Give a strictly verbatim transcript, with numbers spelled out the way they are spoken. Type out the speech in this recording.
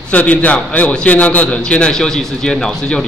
设定这样，哎，我线上课程现在休息时间，老师就。